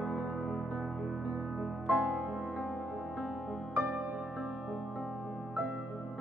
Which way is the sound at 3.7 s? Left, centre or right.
Right.